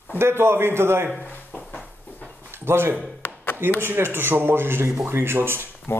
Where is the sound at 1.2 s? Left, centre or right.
Left.